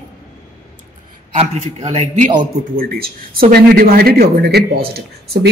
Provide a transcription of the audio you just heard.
Amplification, like the output voltage. So when you divide it, you're going to get positive. So